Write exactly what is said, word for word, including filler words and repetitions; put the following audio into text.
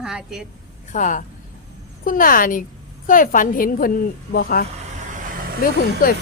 ห้าเจ็ด ค่ะ คุณน้านี่เคยฝันเห็นเพิ่นบ่คะหรือเพิ่งเคย